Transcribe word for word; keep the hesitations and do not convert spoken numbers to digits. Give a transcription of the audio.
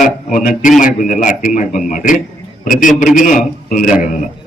ಒಂದೊಂದು ಟೀಮ್ ಆಗಿ ಬಂದಿಲ್ಲ, ಆ ಟೀಮ್ ಆಗಿ ಬಂದ್ ಮಾಡ್ರಿ. ಪ್ರತಿಯೊಬ್ಬರಿಗೂ ತೊಂದರೆ ಆಗೋದಿಲ್ಲ.